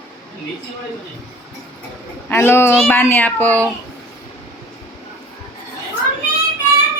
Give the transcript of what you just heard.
હાલો, બાને આપો.